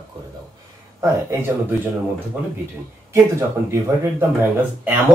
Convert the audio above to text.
করে দাও। হ্যাঁ, এই জন্য দুইজনের মধ্যে বলে বিটুইন। কিন্তু যখন divided the mangoes.